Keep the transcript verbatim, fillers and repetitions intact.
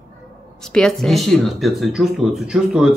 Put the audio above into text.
Специи. Не сильно специи чувствуются. Чувствуется.